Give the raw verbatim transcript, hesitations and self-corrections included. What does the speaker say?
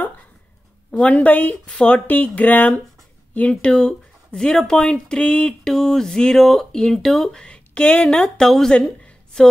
One by forty gram into zero point three two zero into கேனா thousand. So.